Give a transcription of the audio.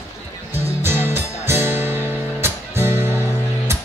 (no speech)